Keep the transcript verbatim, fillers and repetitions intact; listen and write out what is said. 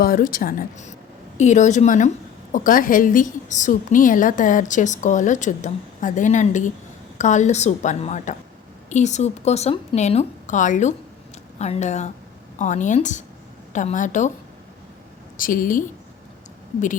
వారు ఛానల్. ఈరోజు మనం ఒక హెల్దీ సూప్ని ఎలా తయారు చేసుకోవాలో చూద్దాం. అదేనండి, కాళ్ళు సూప్ అన్నమాట. ఈ సూప్ కోసం నేను కాళ్ళు and onions, tomato, chilli, biryani.